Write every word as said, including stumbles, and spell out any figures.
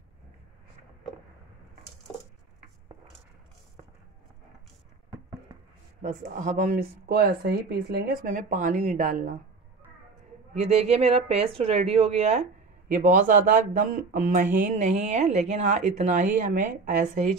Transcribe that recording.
बस अब हम इसको ऐसे ही पीस लेंगे, इसमें हमें पानी नहीं डालना। ये देखिए मेरा पेस्ट रेडी हो गया है। ये बहुत ज़्यादा एकदम महीन नहीं है, लेकिन हाँ इतना ही हमें ऐसे ही।